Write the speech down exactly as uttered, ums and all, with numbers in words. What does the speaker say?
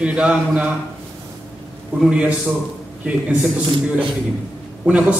Generaban una, un universo que en cierto sentido era finito. Una cosa.